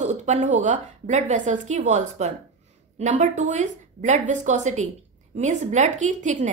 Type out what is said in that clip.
उत्पन्न होगा blood vessels की वॉल्स पर। Number 2 is blood viscosity, means blood की थिकनेस।